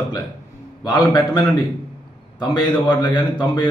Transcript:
వాళ్ళని పెట్టమనండి. 95 వార్డులో కానీ 90.